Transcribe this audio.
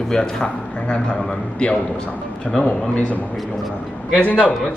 就不要插，看看它能掉多少。可能我们没什么会用啊。OK，现在我们。